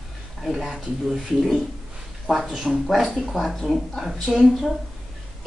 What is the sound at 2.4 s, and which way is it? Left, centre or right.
Speech, centre.